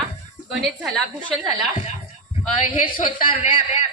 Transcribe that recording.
गणेश झाला, भूषण झाला, हे स्वतः रॅप.